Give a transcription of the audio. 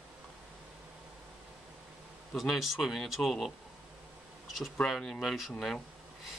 There's no swimming at all, look. It's just Brownian motion now.